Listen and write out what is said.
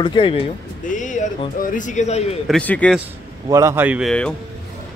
Roorkee highway यो? नहीं यार, Rishikesh highway. Rishikesh वाला हाईवे है यो।